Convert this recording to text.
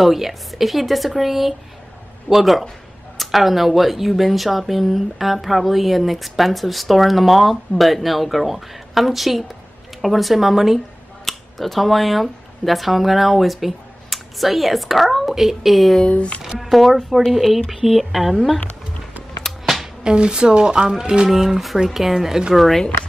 Oh yes, if you disagree, well girl, I don't know what you've been shopping at, probably an expensive store in the mall, but no girl, I'm cheap. I want to save my money. That's how I am. That's how I'm gonna always be. So yes, girl, it is 4:48 p.m. and so I'm eating freaking great.